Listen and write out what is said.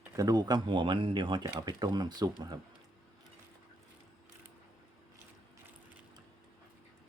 กระดูกกับหัวมันเดี๋ยวเราจะเอาไปต้มน้ำซุปนะครับ